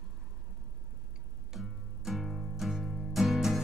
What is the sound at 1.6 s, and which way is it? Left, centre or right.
Music, centre.